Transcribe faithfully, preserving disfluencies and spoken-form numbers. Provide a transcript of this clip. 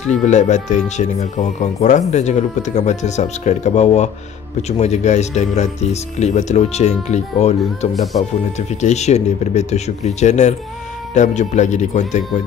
Leave a like button, share dengan kawan-kawan korang dan jangan lupa tekan button subscribe dekat bawah. Percuma je guys dan gratis. Klik button loceng, klik all untuk mendapat full notification daripada Beto Syukri Channel. Dan berjumpa lagi di konten.